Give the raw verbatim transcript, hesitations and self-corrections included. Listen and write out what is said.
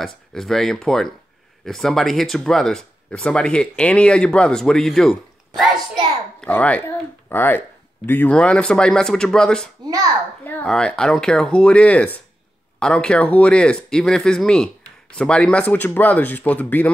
It's very important. If somebody hit your brothers, if somebody hit any of your brothers, what do you do? Push them. All right. All right. Do you run if somebody messes with your brothers? No. No. All right. I don't care who it is. I don't care who it is. Even if it's me. Somebody messing with your brothers, you're supposed to beat them.